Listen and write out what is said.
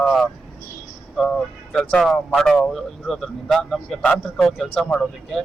ಕೆಲಸ ಮಾಡೋ ಇರೋದ್ರಿಂದ ನಮಗೆ ತಾಂತ್ರಿಕವಾಗಿ ಕೆಲಸ ಮಾಡೋದಕ್ಕೆ.